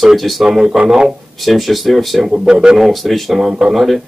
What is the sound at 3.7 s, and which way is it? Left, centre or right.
Speech, centre.